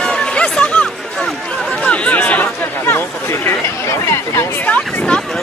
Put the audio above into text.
Yes, Sarah. Stop, stop.